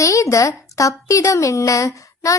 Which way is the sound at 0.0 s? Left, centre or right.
Left.